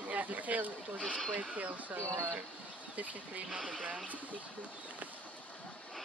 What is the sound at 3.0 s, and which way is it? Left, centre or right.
Speech, right.